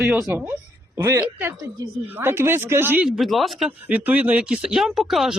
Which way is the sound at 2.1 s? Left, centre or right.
Right.